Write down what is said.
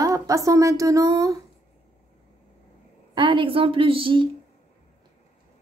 Passons maintenant à l'exemple J.